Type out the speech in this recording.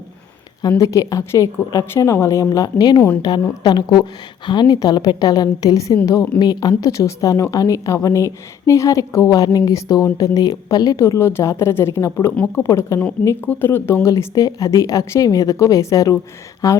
అందుకే అక్షయ్కు రక్షణ వలయంలా నేను ఉంటాను. తనకు హాని తలపెట్టాలని తెలిసిందో మీ అంతు చూస్తాను అని అవని నిహారికకు వార్నింగ్ ఇస్తూ ఉంటుంది. పల్లెటూరులో జాతర జరిగినప్పుడు ముక్కు పుడకను నీ కూతురు దొంగలిస్తే అది అక్షయ్ మీదకు వేశారు. ఆ